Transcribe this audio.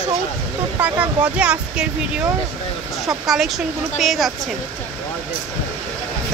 70 টাকা গজে আজকের ভিডিও সব কালেকশনগুলো পেয়ে যাচ্ছেন।